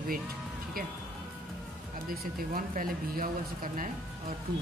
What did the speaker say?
Wait, ठीक है। आप देख सकते हैं 1 पहले भीगा हुआ से करना है और 2।